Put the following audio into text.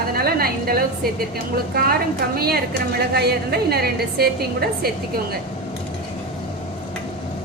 அதனால் நான் இந்த அளவுக்கு சேர்த்திருக்கேன். உங்களுக்கு காரம் கம்மியாக இருக்கிற மிளகாயாக இருந்தால் இன்னும் 2 சேர்த்தியும் கூட சேர்த்திக்கோங்க.